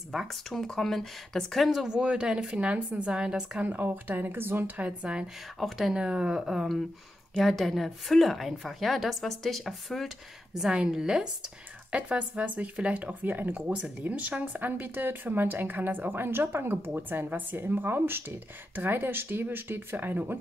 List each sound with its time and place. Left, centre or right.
0.1 s speech: centre
3.6 s speech: right
4.7 s speech: centre
5.6 s a woman's voice: centre
5.9 s a woman's voice: centre; by 20.3 s right